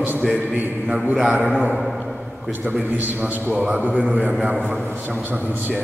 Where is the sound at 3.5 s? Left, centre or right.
Right.